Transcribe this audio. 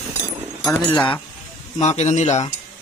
Ano nila, makina nila.